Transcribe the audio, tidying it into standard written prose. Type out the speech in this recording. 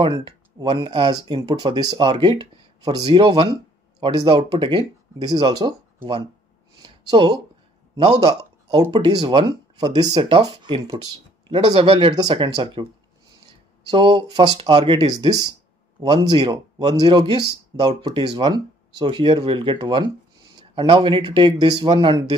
and 1 as input for this OR gate. For 0, 1, what is the output again? This is also 1. So now the output is 1 for this set of inputs. Let us evaluate the second circuit. So first OR gate is this 1, 0. 1, 0 gives the output is 1. So here we will get 1. And now we need to take this one and this.